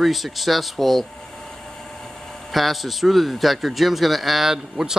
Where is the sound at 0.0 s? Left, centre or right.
Centre.